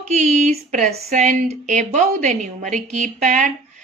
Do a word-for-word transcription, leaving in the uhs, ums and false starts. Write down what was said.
Key is present above the numeric keypad.